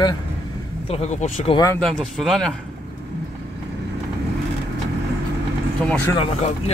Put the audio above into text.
Trochę go podszykowałem, dałem do sprzedania. To maszyna taka, nie.